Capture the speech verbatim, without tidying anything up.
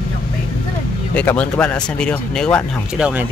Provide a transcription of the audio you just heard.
Cảm ơn các bạn đã xem video. Nếu các bạn hỏng chiếc đầu này.